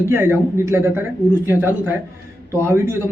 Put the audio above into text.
જગ્યાએ જાઉં, નીચલા દાતારે ઉરુસ જ્યાં ચાલુ થાય. તો આ વિડીયો તમને.